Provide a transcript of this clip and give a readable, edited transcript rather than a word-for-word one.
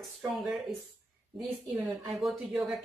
Stronger is this evening I go to yoga.